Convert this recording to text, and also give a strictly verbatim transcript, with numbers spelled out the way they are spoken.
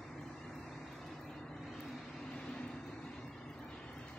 (no speech)